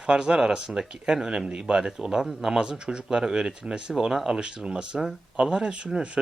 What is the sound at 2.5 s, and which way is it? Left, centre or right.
Speech, right.